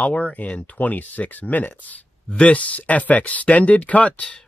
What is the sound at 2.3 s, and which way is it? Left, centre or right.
Speech, left.